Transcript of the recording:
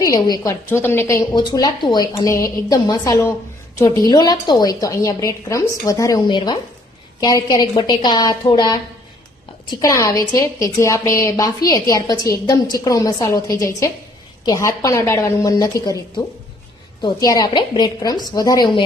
લેવું એકવાર. જો તમને કંઈ ઓછું લાગતું હોય અને એકદમ મસાલો જો ઢીલો લાગતો હોય તો અહીંયા બ્રેડ ક્રમ્સ વધારે ઉમેરવા. ક્યારેક ક્યારેક બટેકા થોડા ચીકણા આવે છે કે જે આપણે બાફીએ ત્યાર પછી એકદમ ચીકણો મસાલો થઈ જાય છે કે હાથ પણ અડાડવાનું મન નથી કરતું, તો ત્યારે આપણે બ્રેડ ક્રમ્સ વધારે ઉમેરવા.